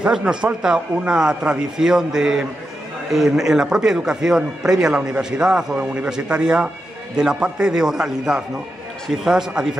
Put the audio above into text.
Quizás nos falta una tradición en la propia educación previa a la universidad o universitaria de la parte de oralidad, ¿no? Quizás a diferencia